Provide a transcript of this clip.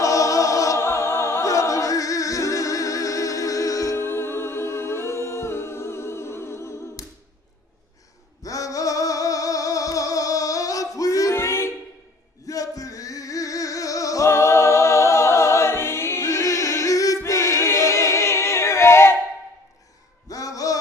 Yes, it is. There's a sweet, yes, it is. Holy Spirit. There's a